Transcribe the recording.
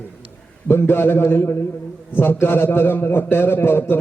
മുൻകാലങ്ങളിൽ സർക്കാർ അത്തരം ഒട്ടേറെ പ്രവർത്തനങ്ങൾ.